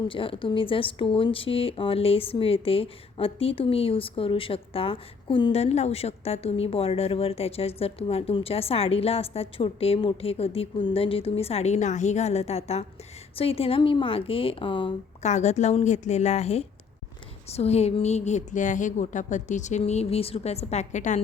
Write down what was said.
तुम्ही जर स्टोनची लेस मिळते ती तुम्ही यूज करू शकता. कुंदन लावू शकता तुम्ही बॉर्डरवर त्याच्या, जर तुम्हाला तुमच्या साडीला असतात छोटे मोठे कधी कुंदन जे तुम्ही साडी नाही घालत आता. सो इथे ना मी मागे कागद लावून घेतलेला आहे. सो हे मी घेतले आहे गोटापत्तीचे, मी 20 रुपयाचं पॅकेट.